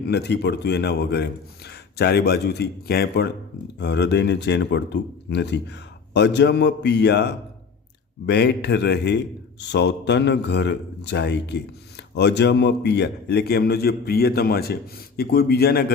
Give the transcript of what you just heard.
નથી પડતું એના વગર એમ. ચારે બાજુથી ક્યાંય પણ હૃદયને ચેન પડતું નથી. અજમ પિયા બેઠ રહે સૌતન ઘર જાય કે. અજમ પિયા એટલે કે એમનો જે પ્રિયતમા છે એ કોઈ બીજાના ઘરે.